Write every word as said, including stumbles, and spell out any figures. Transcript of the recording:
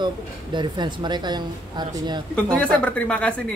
Dari fans mereka yang artinya Tentunya saya berterima kasih nih.